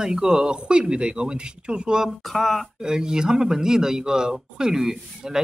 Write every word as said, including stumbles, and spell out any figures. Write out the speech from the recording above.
一个汇率的一个问题，就是说它呃以他们本地的一个汇率来。